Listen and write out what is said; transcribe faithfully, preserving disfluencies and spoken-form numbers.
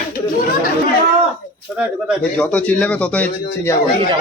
যত চিল্লাবে ততই ইয়া করবে।